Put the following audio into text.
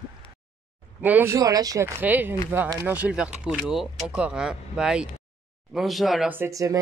Bonjour, là je suis à Cré, je viens de voir un enjoliveur de polo, encore un, bye. Bonjour, alors cette semaine.